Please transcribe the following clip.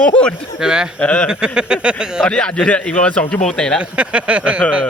น ใช่ไหม เออตอนที่อ่านอยู่เนี่ยอีกประมาณ2 ชั่วโมงเตะแล้วเออ